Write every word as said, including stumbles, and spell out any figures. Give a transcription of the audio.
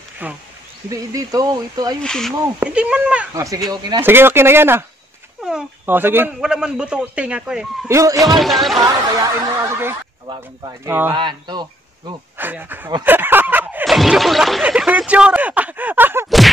Oh. Hindi, dito. Ito, ayusin mo. Hindi man ma. Oh, sige, okay na. Sige, okay na yan ah. Oh, Oh, sige. Wala man, wala man buto tinga ko eh. Yung, yung ano sa ano pa, dayain mo, oh, sige. Hawakan pa. Sige, Oh. one, two, go. Sige. Itsura! Yung itsura!